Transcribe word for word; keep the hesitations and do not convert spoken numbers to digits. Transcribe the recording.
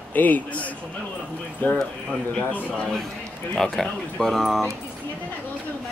Eights, they're under that side. Okay. But um.